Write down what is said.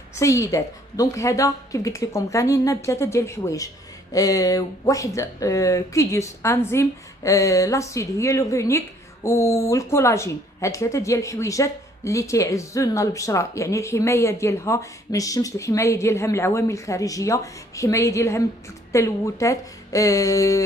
سيدات، donc هذا كيف قلت لكم غني لنا بثلاثة ديال الحوايج. واحد Q10 enzyme، l'acide hyaluronique والكولاجين. هاد ثلاثة ديال الحويجات اللي تيعزوا لنا البشرة، يعني الحماية ديالها من الشمس، الحماية ديالها من العوامل الخارجية، الحماية ديالها من التلوثات.